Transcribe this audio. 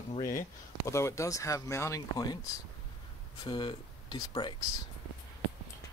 And rear, although it does have mounting points for disc brakes.